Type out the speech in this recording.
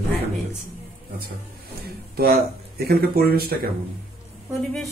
হ্যাঁ, পেয়েছি। আচ্ছা, তো এখানকার পরিবেশটা কেমন? পরিবেশ।